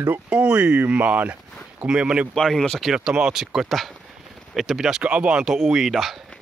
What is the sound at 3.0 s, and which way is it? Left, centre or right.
Speech, centre.